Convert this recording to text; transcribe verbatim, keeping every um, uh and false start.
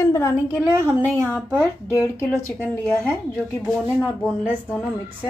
बनाने के लिए हमने यहाँ पर डेढ़ किलो चिकन लिया है, जो कि बोन इन और बोनलेस दोनों मिक्स है।